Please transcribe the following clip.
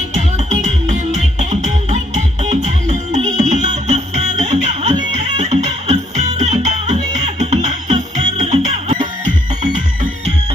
टोकरी में मटक मटक चलूंगी।